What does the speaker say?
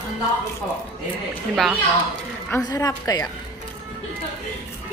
Diba? Ang sarap kaya.